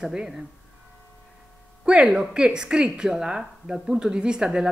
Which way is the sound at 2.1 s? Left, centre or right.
Centre.